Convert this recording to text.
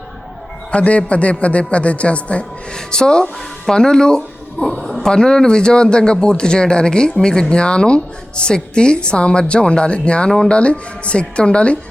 పదే పదే పదే పదే చేస్తాయి. సో పనులను విజయవంతంగా పూర్తి చేయడానికి మీకు జ్ఞానం, శక్తి, సామర్థ్యం ఉండాలి. జ్ఞానం ఉండాలి, శక్తి ఉండాలి.